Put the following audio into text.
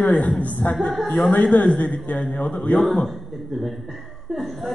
Yani sen de Yona'yı da özledik yani. O da yok mu? Etti beni.